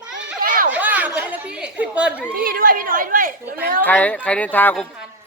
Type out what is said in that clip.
แก้วว่าไปแล้วพี่ พี่เปิ้ลอยู่ พี่ด้วยพี่น้อยด้วยเร็ว ใครใครนินทากู